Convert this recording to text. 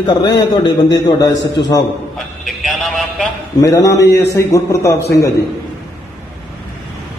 कर रहे हैं ਤੁਹਾਡੇ ਬੰਦੇ, ਤੁਹਾਡਾ SHO साहब। अच्छा, क्या नाम है आपका? मेरा नाम ASI Gurpratap Singh है जी।